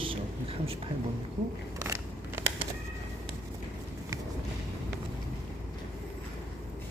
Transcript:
38번이고.